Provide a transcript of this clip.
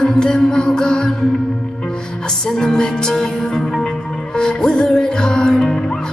Want them all gone. I'll send them back to you with a red heart.